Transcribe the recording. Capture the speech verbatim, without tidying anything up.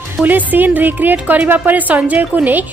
Police scene recreate କରିବା ପରେ ସଞ୍ଜୟକୁ ନେଇ।